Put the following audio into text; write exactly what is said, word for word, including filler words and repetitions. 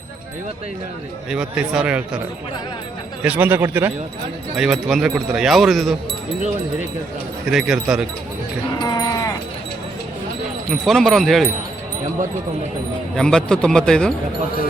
ಐವತ್ತೈದು ಹೇಳಿದ್ರಿ. ಐವತ್ತೈದು ಸಾವಿರ ಹೇಳ್ತಾರೆ. ಎಷ್ಟು ಬಂದರೆ ಕೊಡ್ತೀರಾ? ಐವತ್ತು ಬಂದರೆ ಕೊಡ್ತೀರಾ. ಯಾವ ಊರು ಇದು? ತಿಂಗಳು ಒಂದು ಹಿರೇಕೆರೆ. ಹಿರೇಕೆರೆ ತಾಲೂಕು. ಓಕೆ, ನಿಮ್ಮ ಫೋನ್ ನಂಬರ್ ಒಂದು ಹೇಳಿ. ಎಂಬತ್ತು ತೊಂಬತ್ತೈದು. ಎಂಬತ್ತು ತೊಂಬತ್ತೈದು. ಎಪ್ಪತ್ತೈದು.